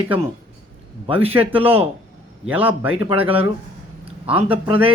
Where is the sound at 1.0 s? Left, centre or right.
Right.